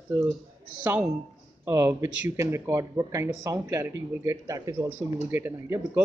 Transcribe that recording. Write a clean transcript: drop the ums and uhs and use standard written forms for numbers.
The sound which you can record, what kind of sound clarity you will get, that is also you will get an idea, because.